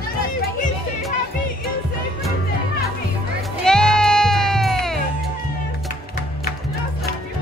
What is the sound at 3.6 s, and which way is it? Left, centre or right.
Music, centre.